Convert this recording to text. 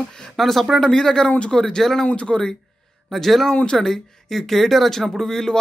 నన్ను సపరేట్ మీ దగ్గర ఉంచుకోరి, జైలునే ఉంచుకోరి, నా జైలునే ఉంచండి. ఈ కేటీఆర్ వచ్చినప్పుడు వీళ్ళు.